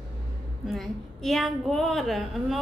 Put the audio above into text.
Né? E agora,